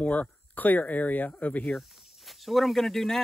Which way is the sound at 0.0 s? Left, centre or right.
Left.